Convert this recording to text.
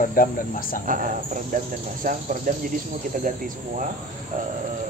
Peredam dan masang. Peredam dan masang, peredam jadi semua kita ganti semua.